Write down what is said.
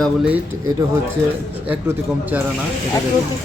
88, এটা হচ্ছে একরতি কম 4 আনা। এটা দেখুন।